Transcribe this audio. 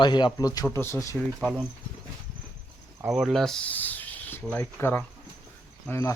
हे आपलं छोटंसं शेळी पालन आवडल्यास लाईक करा. नवीन.